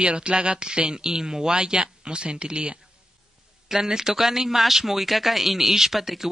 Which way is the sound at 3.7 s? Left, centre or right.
Centre.